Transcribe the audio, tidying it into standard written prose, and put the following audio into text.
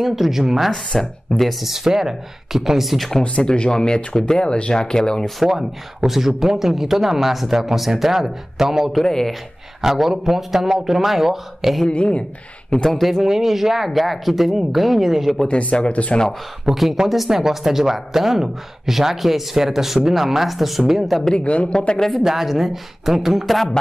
Centro de massa dessa esfera, que coincide com o centro geométrico dela, já que ela é uniforme, ou seja, o ponto em que toda a massa está concentrada, está a uma altura R. Agora o ponto está numa altura maior, R'. Então teve um MGH aqui, teve um ganho de energia potencial gravitacional, porque enquanto esse negócio está dilatando, já que a esfera está subindo, a massa está subindo, está brigando contra a gravidade, né? Então tem um trabalho.